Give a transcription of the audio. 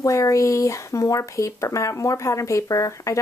More paper, more pattern paper.